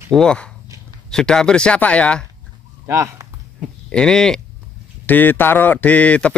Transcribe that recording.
Wah, sudah hampir siap, Pak, ya? Ya. Ini ditaruh di tepi.